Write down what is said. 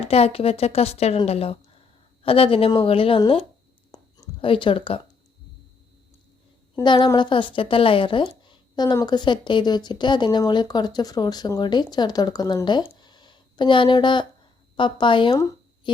നേരത്തെ ആക്കി വെച്ച കസ്റ്റേർഡ് ഉണ്ടല്ലോ, അതതിന്റെ മുകളിൽ ഒന്ന് ഒഴിച്ചു കൊടുക്കാം. ഇതാണ് നമ്മളെ ഫസ്റ്റത്തെ ലെയർ. ഇത് നമുക്ക് സെറ്റ് ചെയ്ത് വെച്ചിട്ട് അതിന്റെ മുകളിൽ കുറച്ച് ഫ്രൂട്ട്സും കൂടി ചേർത്ത് കൊടുക്കുന്നുണ്ട്. ഇപ്പം ഞാനിവിടെ പപ്പായയും.